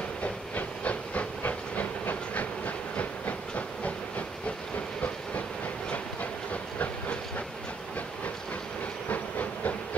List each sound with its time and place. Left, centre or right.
0.2 s hiss: left
6.5 s hiss: left
9.1 s hiss: left